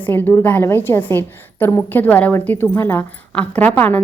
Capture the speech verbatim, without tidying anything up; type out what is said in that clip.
असेल, दूर घालवायची असेल तर मुख्य द्वारावरती तुम्हाला अकरा पानां.